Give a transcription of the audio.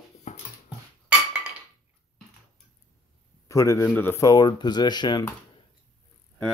Put it into the forward position. And